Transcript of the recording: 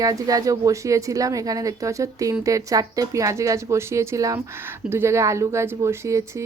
পেঁয়াজ গাছও বসিয়েছিলাম, এখানে দেখতে পাচ্ছ 3টে 4টে পেঁয়াজ গাছ বসিয়েছিলাম, দু জায়গায় আলু গাছ বসিয়েছি।